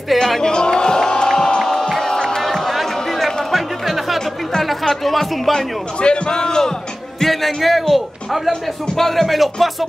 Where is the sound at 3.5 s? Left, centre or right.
Centre.